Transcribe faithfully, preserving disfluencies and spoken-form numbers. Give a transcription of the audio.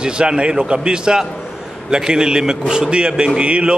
Sana hilo kabisa, lakini limekusudia benki hilo.